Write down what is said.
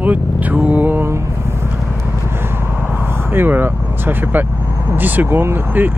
Retour. Et voilà, ça fait pas 10 secondes et